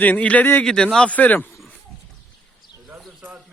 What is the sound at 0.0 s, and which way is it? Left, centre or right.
Speech, left.